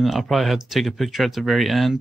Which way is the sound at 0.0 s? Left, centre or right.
Centre.